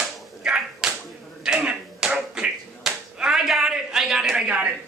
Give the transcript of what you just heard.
God dang it. Okay. I got it. I got it. I got it.